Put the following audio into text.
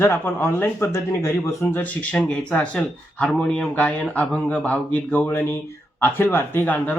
जर आपण ऑनलाईन पद्धतीने घरी बसून जर शिक्षण घ्यायचं असेल, हार्मोनियम, गायन, अभंग, भावगीत, गवळणी, अखिल भारतीय गांधर्व.